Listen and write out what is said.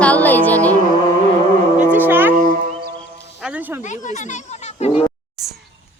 আল্লাহ জানে। আজন সময় ভিডিও করিস না।